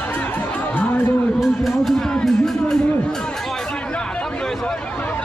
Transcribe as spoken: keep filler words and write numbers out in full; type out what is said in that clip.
Hai đội không kéo chúng ta chỉ giữ dây thôi.